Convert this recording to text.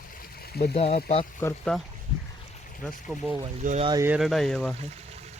બધા પાક કરતા રસકો બહુ આવે. જો આ એરડા એવા છે.